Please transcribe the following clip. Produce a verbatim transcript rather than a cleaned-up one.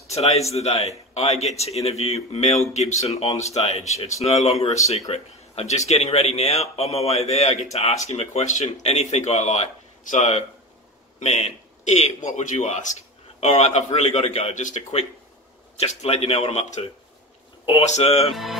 Today's the day. I get to interview Mel Gibson on stage. It's no longer a secret. I'm just getting ready now. On my way there, I get to ask him a question, anything I like. So, man, eh, what would you ask? All right, I've really got to go. Just a quick, just to let you know what I'm up to. Awesome.